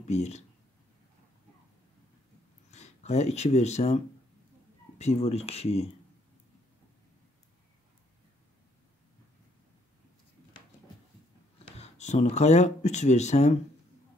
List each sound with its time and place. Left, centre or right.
0.0 s speech: left
2.7 s speech: left
11.7 s speech: left